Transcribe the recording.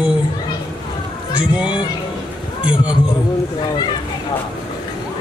ጅቦ የባቡሩ።